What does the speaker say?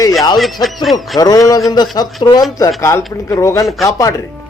ಯಾವ್ದಕ್ಕೆ ಸತ್ರು ಕರೋನಾದಿಂದ ಸತ್ರು ಅಂತ ಕಾಲ್ಪನಿಕ ರೋಗನ ಕಾಪಾಡ್ರಿ.